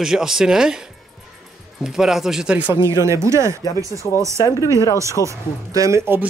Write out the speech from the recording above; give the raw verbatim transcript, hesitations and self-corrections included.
Že asi ne? Vypadá to, že tady fakt nikdo nebude. Já bych se schoval sem, kdybych hrál schovku. To je mi obří.